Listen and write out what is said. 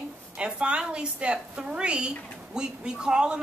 And finally, step 3, we recall and